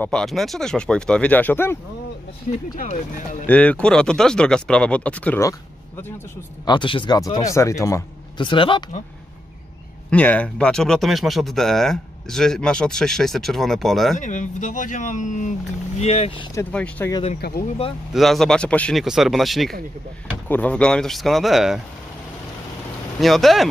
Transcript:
Patrz, wnętrze też masz po to, wiedziałaś o tym? No, znaczy nie wiedziałem, nie, ale... Kurwa, to też droga sprawa, bo... A to który rok? 2006. A, to się zgadza, tą serię to ma. To jest rewap? No. Nie, bacz, obrotomierz masz od DE, że masz od 6600 czerwone pole. No nie wiem, w dowodzie mam 221 kW chyba. Zaraz zobaczę po silniku, sorry, bo na silnik... Chyba. Kurwa, wygląda mi to wszystko na DE. Nie, no DE.